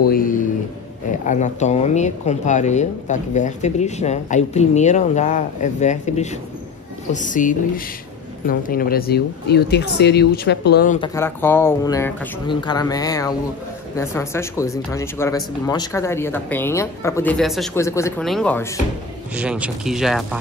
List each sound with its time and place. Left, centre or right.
0.1 s speech: left
11.0 s speech: centre